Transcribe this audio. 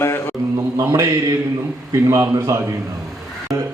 നമ്മുടെ ഏരിയയിൽ നിന്നും പിന്മാറുന്ന ഒരു സാഹചര്യം ഉണ്ടാകും.